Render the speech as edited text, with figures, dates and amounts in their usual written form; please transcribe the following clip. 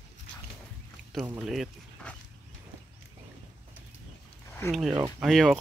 Ito, maliit. Ayaw.